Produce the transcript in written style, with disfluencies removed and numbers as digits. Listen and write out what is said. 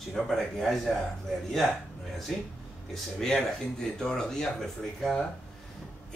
Sino para que haya realidad, ¿no es así? Que se vea la gente de todos los días reflejada.